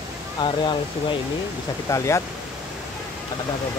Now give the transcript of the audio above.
Areal sungai ini bisa kita lihat ada beberapa.